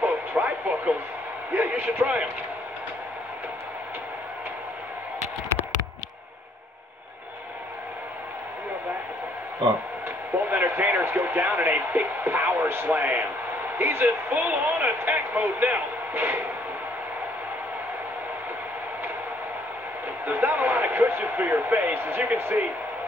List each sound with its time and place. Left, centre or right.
0.0 s radio: right
1.5 s a man's voice: right
10.4 s a sound: right
11.1 s speech: right
12.6 s a man's voice: right
12.9 s speech: right
13.7 s speech: right
14.0 s speech: right
20.2 s speech: right